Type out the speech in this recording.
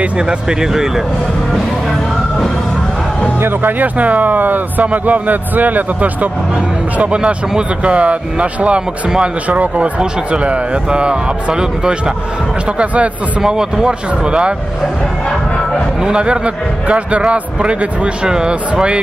Песни нас пережили. Не, ну, конечно, самая главная цель — это то, чтобы наша музыка нашла максимально широкого слушателя. Это абсолютно точно. Что касается самого творчества, да, ну, наверное, каждый раз прыгать выше своей